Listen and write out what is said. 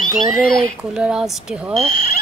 ডোরের এই কুলার আওয়াজটি হয়।